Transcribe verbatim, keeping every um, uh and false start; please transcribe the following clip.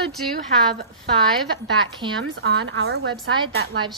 Do have five back cams on our website that live